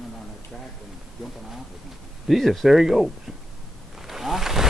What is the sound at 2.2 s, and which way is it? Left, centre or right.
Speech, centre.